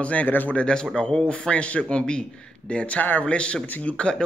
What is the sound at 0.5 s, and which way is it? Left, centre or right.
A man's voice, centre.